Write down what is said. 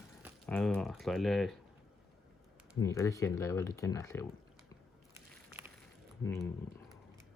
เออสวยเลย นี่ก็จะเขียนเลยว่า Legend Arceus นี่